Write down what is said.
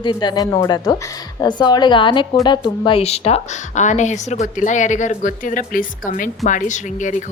ದೂರದಿಂದನೇ ನೋಡೋದು. ಸೊ ಅವಳಿಗೆ ಆನೆ ಕೂಡ ತುಂಬ ಇಷ್ಟ. ಆನೆ ಹೆಸರು ಗೊತ್ತಿಲ್ಲ, ಯಾರಿಗಾರು ಗೊತ್ತಿದ್ರೆ ಪ್ಲೀಸ್ ಕಮೆಂಟ್ ಮಾಡಿ. ಶೃಂಗೇರಿಗೆ.